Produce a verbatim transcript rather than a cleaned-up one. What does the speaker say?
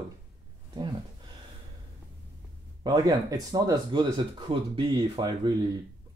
Damn it. Well, again, it's not as good as it could be if I really